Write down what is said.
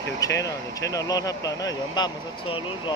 Cov tsheb no loj tshaj plaws na, yuav npaj mus txhua txhua lub zos.